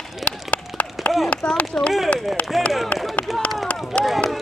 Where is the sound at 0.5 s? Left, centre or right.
Left.